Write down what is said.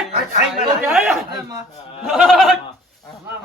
તો કે.